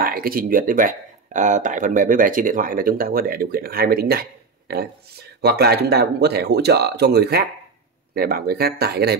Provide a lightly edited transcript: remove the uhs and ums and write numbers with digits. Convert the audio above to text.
Tải cái trình duyệt đấy về, tải phần mềm đấy về trên điện thoại là chúng ta có thể điều khiển được hai máy tính này. Đấy. Hoặc là chúng ta cũng có thể hỗ trợ cho người khác để bảo người khác tải cái này.